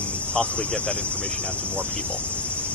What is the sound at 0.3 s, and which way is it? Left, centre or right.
Speech, left.